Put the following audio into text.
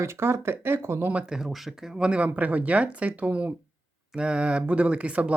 Карти економити грошики. Вони вам пригодяться, і тому буде великий соблазн.